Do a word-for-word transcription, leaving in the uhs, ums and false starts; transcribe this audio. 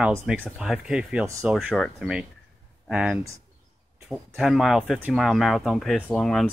Miles makes a five K feel so short to me. And ten mile, fifteen mile marathon pace long runs.